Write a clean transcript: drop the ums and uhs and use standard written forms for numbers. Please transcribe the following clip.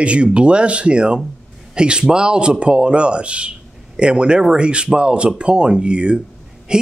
As you bless him, he smiles upon us. And whenever he smiles upon you, he